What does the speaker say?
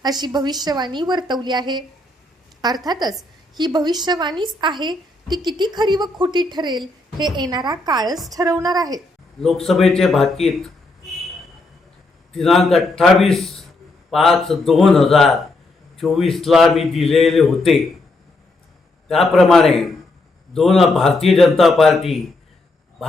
अशी भविष्यवाणी वर्तवली आहे. अर्थातच ही भविष्यवाणीच आहे, ती किती खरी व खोटी ठरेल हे येणारा काळच ठरवणार आहे. लोकसभेचे भाकीत दिनांक 28/5/2024ला मी दिलेले होते. त्याप्रमाणे दोन भारतीय जनता पार्टी.